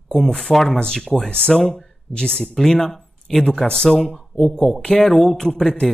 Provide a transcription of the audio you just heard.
como formas de correção, disciplina, educação ou qualquer outro pretexto.